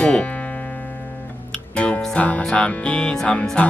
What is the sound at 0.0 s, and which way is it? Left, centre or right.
Music, left.